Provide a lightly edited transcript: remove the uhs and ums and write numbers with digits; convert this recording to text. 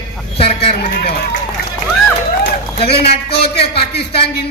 सरकारमध्ये तेव्हा. सगळे नाटकं होते. पाकिस्तान.